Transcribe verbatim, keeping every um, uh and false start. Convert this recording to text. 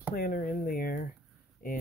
Planner in there.